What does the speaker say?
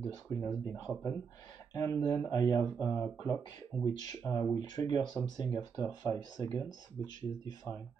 The screen has been opened. And then I have a clock which will trigger something after 5 seconds, which is defined.